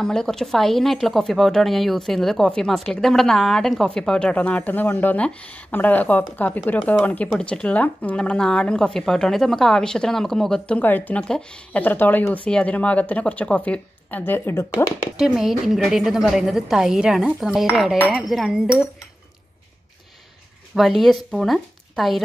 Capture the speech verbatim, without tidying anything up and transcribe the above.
നമ്മൾ കുറച്ച് ഫൈനായിട്ടുള്ള കോഫി പൗഡറാണ് ഞാൻ യൂസ് ചെയ്യുന്നത് കോഫി മാസ്കിലേക്ക്. ഇത് നമ്മുടെ നാടൻ കോഫി പൗഡർ കേട്ടോ, നാട്ടിൽ നിന്ന് കൊണ്ടുവന്ന നമ്മുടെ കാപ്പിക്കുരുവൊക്കെ ഉണക്കി പൊടിച്ചിട്ടുള്ള നമ്മുടെ നാടൻ കോഫി പൗഡറാണ്. ഇത് നമുക്ക് ആവശ്യത്തിന് നമുക്ക് മുഖത്തും കഴുത്തിനൊക്കെ എത്രത്തോളം യൂസ് ചെയ്യുക, അതിനും പാകത്തിന് കുറച്ച് കോഫി അത് എടുക്കും. മറ്റു മെയിൻ ഇൻഗ്രീഡിയൻ്റ് എന്ന് പറയുന്നത് തൈരാണ്. അപ്പോൾ തൈര് ആഡ് ചെയ്യാം. ഇത് രണ്ട് വലിയ സ്പൂണ് തൈര്.